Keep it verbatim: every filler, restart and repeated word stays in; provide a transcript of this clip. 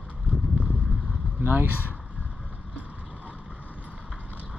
Nice.